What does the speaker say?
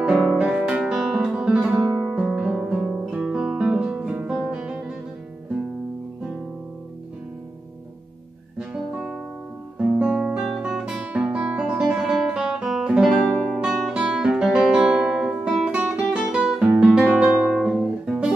(no speech)